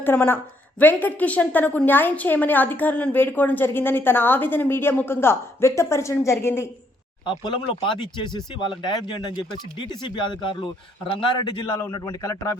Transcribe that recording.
క్రమణ వెంకట్ కిషన్ తనకు న్యాయం చేయమని అధికారులను వేడుకోవడం జరిగిందని తన ఆవేదన మీడియా ముఖంగా వ్యక్తపరచడం జరిగింది. ఆ పొలంలో పాతి ఇచ్చేసేసి వాళ్ళకి న్యాయం చేయండి అని చెప్పేసి డిటిసిపి అధికారులు రంగారెడ్డి జిల్లాలో ఉన్నటువంటి కలెక్టర్ ఆఫీస్.